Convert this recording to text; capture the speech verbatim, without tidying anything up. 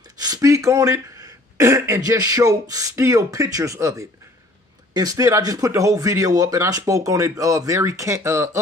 speak on it and just show still pictures of it. Instead, I just put the whole video up and I spoke on it uh, very uh,